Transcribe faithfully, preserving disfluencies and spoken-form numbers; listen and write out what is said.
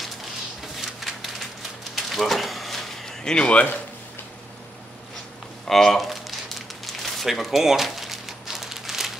But anyway, uh, take my corn.